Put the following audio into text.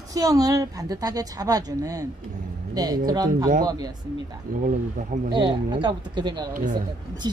수형을 반듯하게 잡아주는 네, 그런 방법이었습니다. 이걸로 또 한번 네, 해놓으면 아까부터 그 생각하고 있었거든요.